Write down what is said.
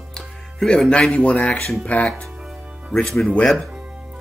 Here we have a 91 action-packed Richmond Webb.